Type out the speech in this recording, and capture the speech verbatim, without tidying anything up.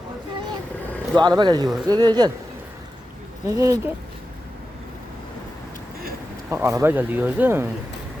Dur, araba geliyor. Gel gel gel. Gel gel gel. Bak araba geldi, gördün mü?